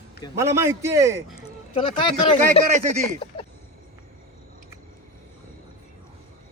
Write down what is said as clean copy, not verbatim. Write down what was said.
मला माहितीये. तुला काय करायचं? काय करायचं ती.